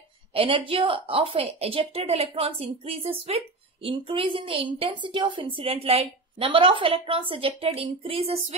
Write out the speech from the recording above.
Energy of ejected electrons increases with increase in the intensity of incident light. Number of electrons ejected increases with